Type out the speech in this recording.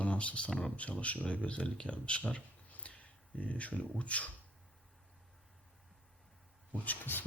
Rezonansı sanırım çalışıyor. Öyle bir özellik yazmışlar. Şöyle uç kısmı.